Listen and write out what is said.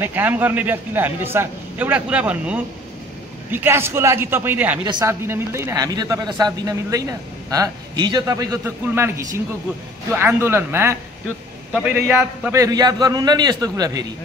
काम गर्ने व्यक्तिलाई हामीले साथ, एउटा कुरा भन्नु, विकासको लागि तपाईँले हामीलाई साथ दिन मिल्दैन, हामीले तपाईँलाई साथ दिन मिल्दैन। हिजो तपाईँको त्यो कुलमान घिसिङको त्यो आन्दोलनमा त्यो तपाईँहरू याद गर्नुहुन्न नि यस्तो कुरा फेरि।